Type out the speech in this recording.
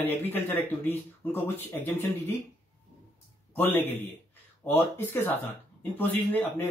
Agriculture activities, उनको कुछ exemption दी थी खोलने के लिए। और इसके साथ साथ इन्फोसिस ने अपने